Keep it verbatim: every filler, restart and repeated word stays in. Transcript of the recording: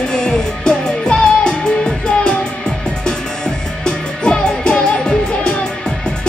Television. Television.